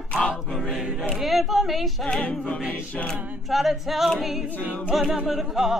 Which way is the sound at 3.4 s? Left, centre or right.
Centre.